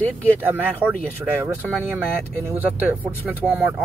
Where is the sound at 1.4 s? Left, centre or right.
Centre.